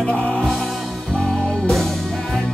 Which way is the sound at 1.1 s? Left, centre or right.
Centre.